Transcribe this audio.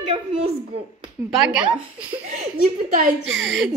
W mózgu. Baga? Nie pytajcie mnie.